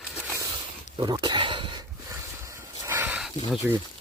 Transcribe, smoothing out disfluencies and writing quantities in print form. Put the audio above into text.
요렇게 나중에.